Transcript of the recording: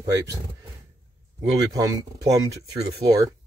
Pipes will be plumbed through the floor.